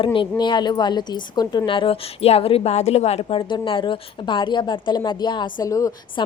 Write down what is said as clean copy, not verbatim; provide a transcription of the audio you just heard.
నిర్ణయాలు వాళ్ళు తీసుకుంటున్నారు. ఎవరి బాధలు వారు పడుతున్నారు. భార్యాభర్తల మధ్య అసలు.